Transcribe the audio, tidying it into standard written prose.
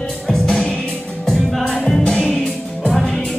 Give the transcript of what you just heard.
For speed, to buy and leave, running.